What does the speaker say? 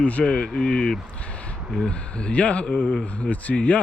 Вже і ці.